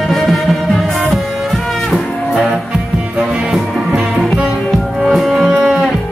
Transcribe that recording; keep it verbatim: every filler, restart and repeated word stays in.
(no speech)